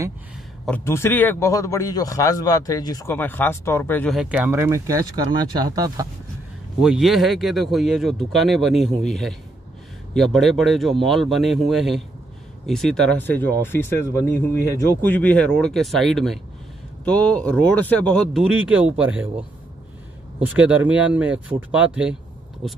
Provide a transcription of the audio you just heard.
और दूसरी एक बहुत बड़ी जो ख़ास बात है जिसको मैं ख़ास तौर पे जो है कैमरे में कैच करना चाहता था, वो ये है कि देखो ये जो दुकानें बनी हुई है या बड़े बड़े जो मॉल बने हुए हैं, इसी तरह से जो ऑफिसेज बनी हुई है, जो कुछ भी है रोड के साइड में, तो रोड से बहुत दूरी के ऊपर है वो, उसके दरमियान में एक फुटपाथ है। उस।